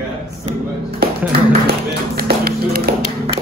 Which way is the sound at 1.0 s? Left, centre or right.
Right.